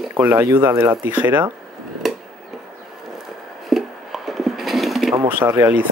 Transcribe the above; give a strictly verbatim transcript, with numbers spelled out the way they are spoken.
Con la ayuda de la tijera vamos a realizar.